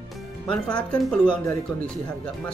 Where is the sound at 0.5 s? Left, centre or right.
Centre.